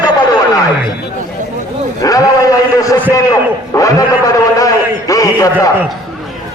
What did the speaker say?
వెనుకబడి ఉన్నాయి. 45 సెకండ్లు వెనుకబడి ఉన్నాయి ఈ జత.